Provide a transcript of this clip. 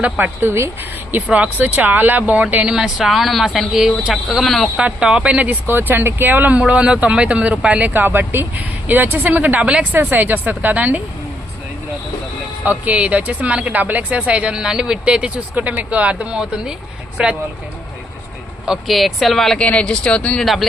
కూడా పట్టువి. ఈ ఫ్రాక్స్ చాలా బాగుంటాయండి. మన శ్రావణ మాసానికి చక్కగా మనం ఒక్క టాప్ అయినా తీసుకోవచ్చు అండి. కేవలం 399 రూపాయలే కాబట్టి. ఇది వచ్చేసి మీకు XXL size వస్తుంది కదండి? సైజ్ రాదు, XXL. Okay, ఇది వచ్చేసి మనకి XXL size ఉందండి. విడ్త్ అయితే చూసుకుంటే మీకు అర్థమవుతుంది. వాళ్ళకైనా అడ్జస్ట్. ఓకే, XL వాళ్ళకైనా అడ్జస్ట్ అవుతుంది. డబుల్.